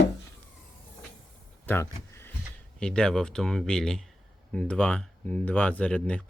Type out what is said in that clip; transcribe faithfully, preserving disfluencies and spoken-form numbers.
Так, йде в автомобілі два, два зарядних.